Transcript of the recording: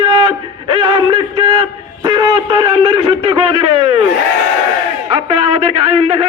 এই আওয়ামী লীগকে চিরতরে আমরা নিষিদ্ধ করে দিব। আপনারা আমাদেরকে আইন দেখা।